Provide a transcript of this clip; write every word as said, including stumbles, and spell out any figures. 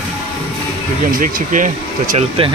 क्योंकि हम देख चुके हैं, तो चलते हैं।